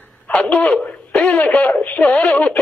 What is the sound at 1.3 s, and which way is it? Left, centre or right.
Speech, left.